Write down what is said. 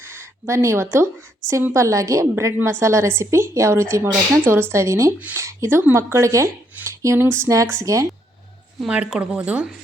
ಬನ್ನಿ, ಇವತ್ತು ಸಿಂಪಲ್ಲಾಗಿ ಬ್ರೆಡ್ ಮಸಾಲ ರೆಸಿಪಿ ಯಾವ ರೀತಿ ಮಾಡೋದನ್ನ ತೋರಿಸ್ತಾ ಇದ್ದೀನಿ. ಇದು ಮಕ್ಕಳಿಗೆ ಈವ್ನಿಂಗ್ ಸ್ನ್ಯಾಕ್ಸ್ಗೆ ಮಾಡಿಕೊಡ್ಬೋದು.